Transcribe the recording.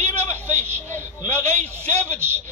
ما محصيش ما غيستافدش.